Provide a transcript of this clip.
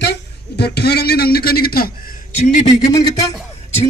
Voter-rangni nangnikani gita, chingni be·gimin gita, chingni.